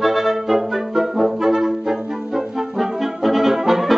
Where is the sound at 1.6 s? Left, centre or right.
Centre.